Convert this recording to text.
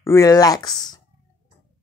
Relax.